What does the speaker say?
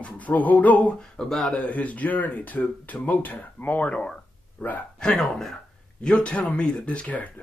From Frodo about his journey to Motown. Mordor. Right. Hang on now. You're telling me that this character